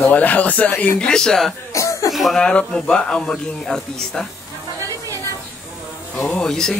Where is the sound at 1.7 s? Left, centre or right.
Left.